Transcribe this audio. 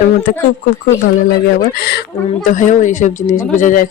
মুহূর্তে খুব খুব খুব ভালো লাগে আমার। তো হ্যাঁ, এইসব জিনিস বোঝা যায়।